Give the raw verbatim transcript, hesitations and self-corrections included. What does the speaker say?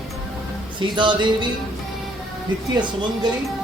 Sita Devi Nithya Sumangali.